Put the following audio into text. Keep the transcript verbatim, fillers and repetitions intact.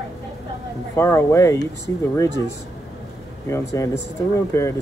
From far away, you can see the ridges. You know what I'm saying? This is the real pair.